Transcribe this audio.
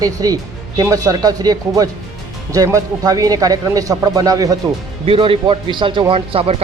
શ્રી તેમજ સર્કલશ્રીએ ખૂબ જ જહેમત ઉઠાવીને કાર્યક્રમને સફળ બનાવ્યો હતો. Bureau report, Vishal Chauhan, Sabarkantha.